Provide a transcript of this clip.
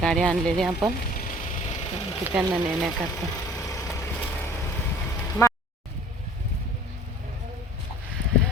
गाडी आणलेली आपण की त्यांना नेण्याकरता.